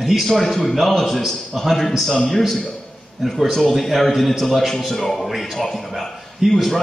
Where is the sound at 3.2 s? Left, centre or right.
Centre.